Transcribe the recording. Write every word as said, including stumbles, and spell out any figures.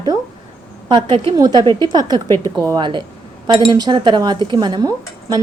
పక్కకి మూత పెట్టి పక్కకు పెట్టుకోవాలి. పది నిమిషాల తర్వాతకి మనము.